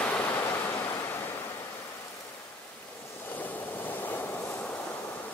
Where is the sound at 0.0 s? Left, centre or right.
Centre.